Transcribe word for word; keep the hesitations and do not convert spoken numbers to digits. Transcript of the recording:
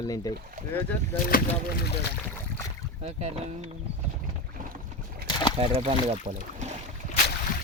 తింటాయి. కర్ర పండు తప్పలేదు.